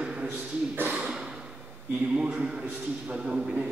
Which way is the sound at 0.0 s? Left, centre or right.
Centre.